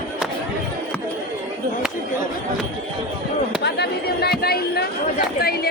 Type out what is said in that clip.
माझा बी देऊ नाही जाईल ना, जाईल.